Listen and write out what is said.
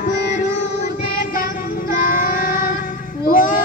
Ganga.